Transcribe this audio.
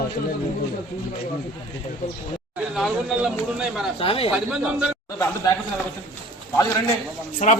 4 3 ఉన్నాయి మన 10 మంది ఉన్నారు. రండి.